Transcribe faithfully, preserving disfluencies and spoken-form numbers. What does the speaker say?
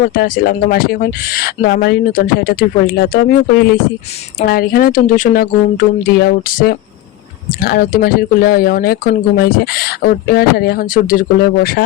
পরতে আসছিলাম, তো মাসি এখন আমার এই নতুন শাড়িটা তুই পরিলা, তো আমিও পরে লইছি। আর এখানে তুন্দু সোনা ঘুম টুম দিয়া উঠছে, আর অতি মাসির কুলে অনেকক্ষণ ঘুমাইছে, উঠে সারি এখন সর্দির কুলে বসা।